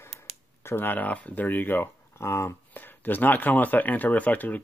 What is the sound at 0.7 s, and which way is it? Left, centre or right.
Speech, left.